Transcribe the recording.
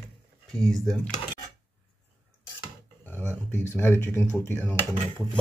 Peas them. Alright, peas. I add the chicken foot, you know, so I put